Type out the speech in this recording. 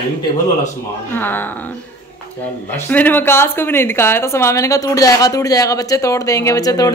Dining table वाला सामान। हाँ, मैंने वकास को भी नहीं दिखाया था सामान, मैंने कहा टूट जाएगा टूट जाएगा, बच्चे तोड़ देंगे, बच्चे तोड़।